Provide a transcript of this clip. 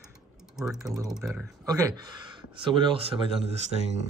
work a little better. Okay, so what else have I done to this thing?